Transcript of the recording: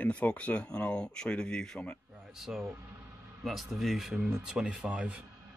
In the focuser, and I'll show you the view from it. Right, so that's the view from the 25.